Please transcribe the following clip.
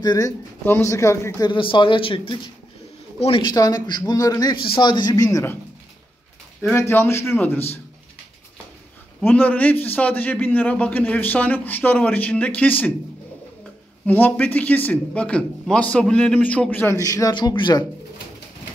Damızlık erkekleri de sahaya çektik. 12 tane kuş. Bunların hepsi sadece 1000 lira. Evet, yanlış duymadınız. Bunların hepsi sadece 1000 lira. Bakın efsane kuşlar var içinde kesin. Muhabbeti kesin. Bakın massa çok güzel. Dişiler çok güzel.